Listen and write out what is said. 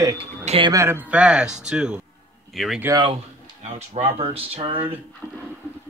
Came at him fast, too. Here we go. Now it's Robert's turn.